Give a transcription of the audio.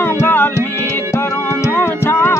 ڳالھیں کروں مونجھاں۔